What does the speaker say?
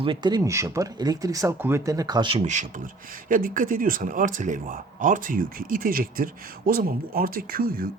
Kuvvetlere mi iş yapar? Elektriksel kuvvetlerine karşı mı iş yapılır? Ya dikkat ediyorsan artı levha artı yükü itecektir. O zaman bu artı Q.